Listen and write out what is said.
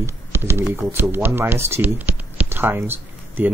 is going to be equal to 1 minus t times the